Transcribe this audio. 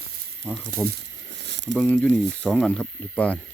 มาครับผม มาเบิ่งอยู่นี่อีกสองอันครับอยู่ป่า